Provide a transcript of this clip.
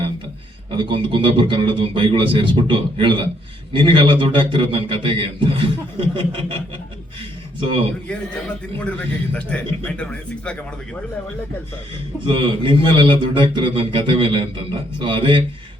ಅಂತ. ಅದಕ್ಕೊಂದು ಕುಂದಾಪುರ ಕನ್ನಡದ ಒಂದು ಬೈಗುಳ ಸೇರಿಸ್ಬಿಟ್ಟು ಹೇಳ್ದ, ನಿನಗೆಲ್ಲ ದುಡ್ಡು ಹಾಕ್ತಿರೋದು ನನ್ನ ಕತೆಗೆ ಅಂತ. ಸೊ ಇವ್ನಿಗೇನು ಚೆನ್ನಾಗಿ ತಿನ್ಕೊಂಡಿರ್ಬೇಕಾಗಿತ್ತು ಅಷ್ಟೇ, ಮೇಂಟೈನ್ ಮಾಡಿ ಸಿಕ್ಸ್ ಪ್ಯಾಕ್ ಮಾಡ್ಬೇಕಿತ್ತು. ಒಳ್ಳೆ ಒಳ್ಳೆ ಕೆಲಸ ಅದು. ಸೊ ನಿನ್ ಮೇಲೆಲ್ಲ ದುಡ್ಡು ಹಾಕ್ತಿರೋದು ನನ್ನ ಕತೆ ಮೇಲೆ ಅಂತಂದ. ಸೊ ಅದೇ.